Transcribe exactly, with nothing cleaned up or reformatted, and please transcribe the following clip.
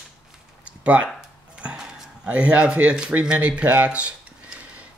But I have here three mini packs.